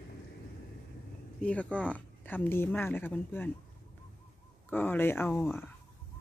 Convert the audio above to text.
พี่เขาก็ทำดีมากเลยค่ะเพื่อนๆ ก็เลยเอา